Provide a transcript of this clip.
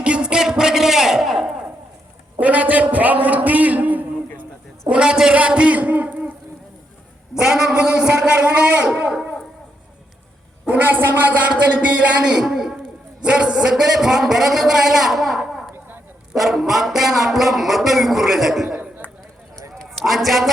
किचकट प्रक्रिया आहे. कोणाचे फॉर्म उडतील, कोणाचे राहतील, जाणून बुजून सरकार उडवल, पुन्हा समाज अडचणीत येईल. आणि जर सगळे फॉर्म भरतच राहिला तर मतदान आपलं मत विखुरले जातील आणि ज्याचा.